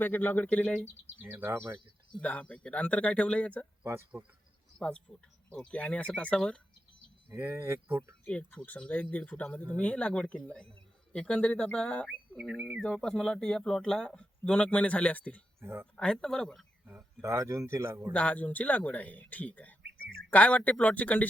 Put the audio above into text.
Packet लागवड केलेलं आहे? हे 10 पॅकेट. 10 पॅकेट. अंतर काय ठेवलं आहे याचं? 5 फूट. 5 फूट, ओके. आणि असं तासावर? हे 1 फूट. 1 फूट, समजा 1-1.5 फुटामध्ये तुम्ही हे लागवड केलेलं आहे. एकंदरीत आता जवळपास मला वाटतं या प्लॉटला 2 एक महिने झाले असतील. हा. आहेत ना, बरोबर? हा. 10 जूनची लागवड. 10 जूनची लागवड आहे. ठीक आहे. काय वाटते प्लॉटची कंडिशन?